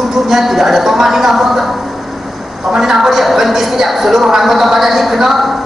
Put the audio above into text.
Sujudnya tidak ada tomakninah tuan-tuan. Tomakninah apa dia? Berhenti sekejap, seluruh anggota badan ni kena.